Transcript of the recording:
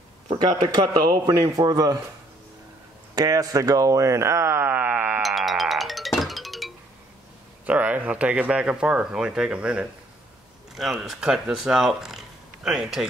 Forgot to cut the opening for the gas to go in. Ah! It's alright, I'll take it back apart. It'll only take a minute. I'll just cut this out. I ain't take